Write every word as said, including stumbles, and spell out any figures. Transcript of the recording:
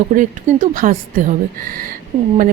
করে একটু কিন্তু ভাজতে হবে, মানে।